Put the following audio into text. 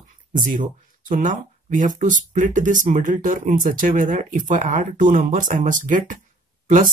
0. So now we have to split this middle term in such a way that if I add two numbers, I must get plus.